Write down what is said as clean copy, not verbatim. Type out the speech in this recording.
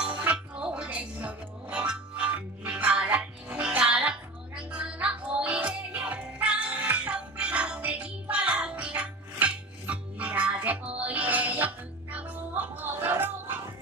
そうでしょよ。海から陸から空からおいでよ。だってだって茨城だってみんなでおいでよ、歌を踊ろう。